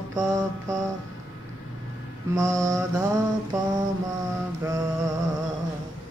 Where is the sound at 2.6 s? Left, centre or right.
Centre.